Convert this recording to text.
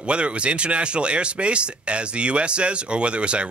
Whether it was international airspace, as the U.S. says, or whether it was